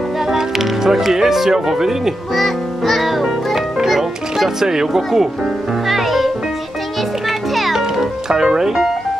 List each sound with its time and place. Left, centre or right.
0.3 s speech: centre
2.3 s music: centre
5.9 s music: centre
8.4 s speech: right
8.6 s speech: centre